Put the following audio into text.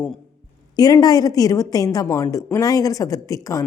2025ஆம் ஆண்டு விநாயகர் சதுர்த்திக்கான.